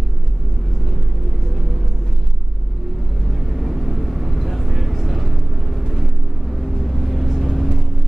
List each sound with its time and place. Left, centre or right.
3.3 s vehicle: centre